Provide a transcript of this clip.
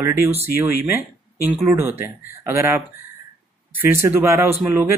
Already उस COE में include होते हैं। अगर आप फिर से दोबारा उसमें लोगे।